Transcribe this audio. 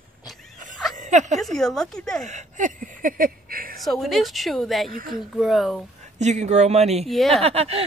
This is a lucky day. So it is true that you can grow. You can grow money. Yeah.